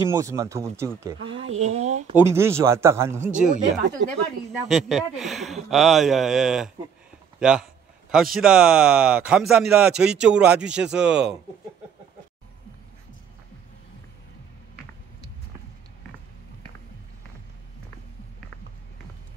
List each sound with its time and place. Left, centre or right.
0.0 s speech: centre
1.6 s a sound: right
2.1 s speech: centre
3.3 s speech: right
4.0 s a woman's voice: right
4.6 s speech: centre